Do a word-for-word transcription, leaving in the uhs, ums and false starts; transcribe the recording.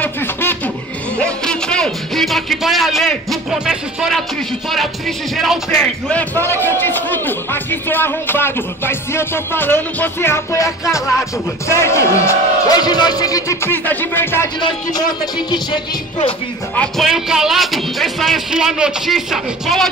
Eu te escuto, ô trutão, rima que vai além. Não começa história triste, história triste geral tem. Não é fala que eu te escuto, aqui sou arrombado. Mas se eu tô falando, você apoia calado, certo? Hoje nós chega de pisa, de verdade nós que mostra quem que chega e improvisa. Apanho calado, essa é sua notícia. Qual a